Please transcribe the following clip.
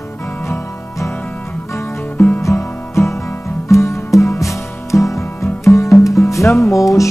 Namo.